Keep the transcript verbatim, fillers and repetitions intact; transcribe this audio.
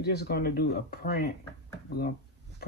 We're just gonna do a print. We're gonna